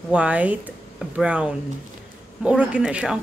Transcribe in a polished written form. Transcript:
White, brown. Mao ra gyud na siya ang.